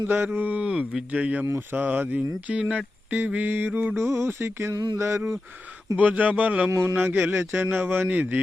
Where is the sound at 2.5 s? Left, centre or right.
Right.